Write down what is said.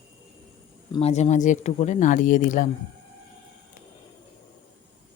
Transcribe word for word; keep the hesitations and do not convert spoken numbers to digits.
মাঝে মাঝে একটু করে নাড়িয়ে দিলাম।